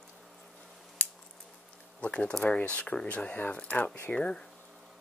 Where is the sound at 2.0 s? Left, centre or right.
Left.